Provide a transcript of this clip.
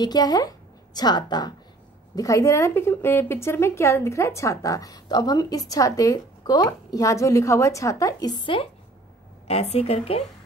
ये क्या है? छाता। दिखाई दे रहा है ना पिक्चर में, क्या दिख रहा है? छाता। तो अब हम इस छाते को यहाँ जो लिखा हुआ है छाता, इससे ऐसे करके।